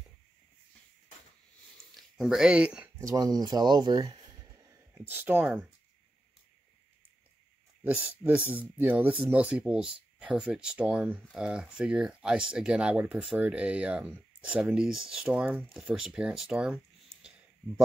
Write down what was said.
Number 8 is one of them that fell over. It's Storm. This is, you know, this is most people's perfect Storm figure. Again, I would have preferred a 70s Storm, the first appearance Storm.